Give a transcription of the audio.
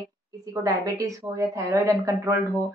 किसी को डायबिटीज़ हो या थायराइड अनकंट्रोल्ड हो।